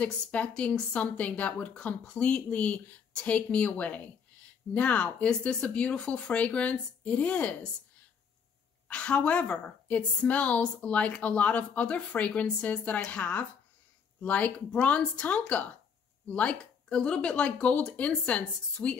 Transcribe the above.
Expecting something that would completely take me away. Now, is this a beautiful fragrance? It is. However, it smells like a lot of other fragrances that I have, like Bronze Tonka, like a little bit like Gold Incense, Sweet.